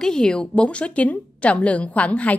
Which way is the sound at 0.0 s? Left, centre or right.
Centre.